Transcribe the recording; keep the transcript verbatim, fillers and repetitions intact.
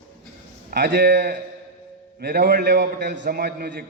આજે વેરાવળ લેવા પટેલ સમાજનું જે